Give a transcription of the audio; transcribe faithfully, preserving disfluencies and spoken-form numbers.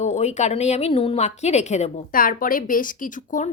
তো ওই কারণেই আমি নুন মাখিয়ে রেখে দেবো। তারপরে বেশ কিছুক্ষণ।